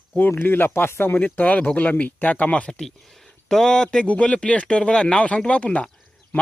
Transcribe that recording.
Code लिहिला, 5-6 महिने त्रास भोगला मी त्या कामासाठी. तर ते गुगल प्ले स्टोअरवर आहे. नाव सांगतो बा पुन्हा.